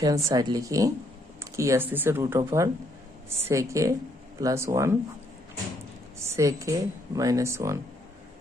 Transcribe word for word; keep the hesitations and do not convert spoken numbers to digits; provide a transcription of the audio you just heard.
Hand side লিখি। কি আসতেছে? Root over sec A plus one, sec A minus one.